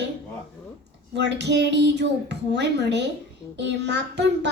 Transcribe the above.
વડખેડી જો ભોંય મળે એમાં પણ.